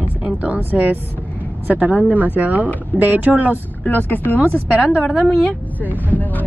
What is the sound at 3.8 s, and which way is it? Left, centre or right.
Speech, left.